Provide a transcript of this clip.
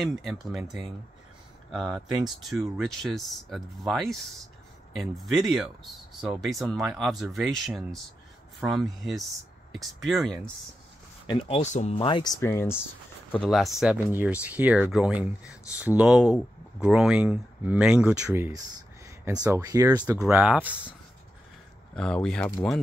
Implementing thanks to Rich's advice and videos. So based on my observations from his experience and also my experience for the last 7 years here growing slow growing mango trees. And so here's the graphs. We have one.